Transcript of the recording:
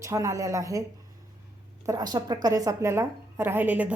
छान आलेला आहे. तर अशा प्रकारेच आपल्याला राहिलेले.